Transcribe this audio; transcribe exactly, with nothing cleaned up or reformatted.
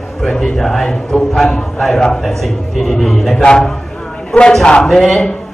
เพื่อที่จะให้ทุกท่านได้รับแต่สิ่งที่ดีๆนะครับ กล้วยฉาบนี้